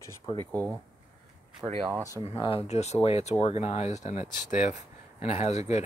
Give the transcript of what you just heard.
Which is pretty cool, pretty awesome. Just the way it's organized, and it's stiff, and it has a good